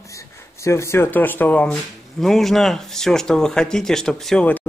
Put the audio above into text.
Все-все то, что вам нужно, все, что вы хотите, чтобы все в этом.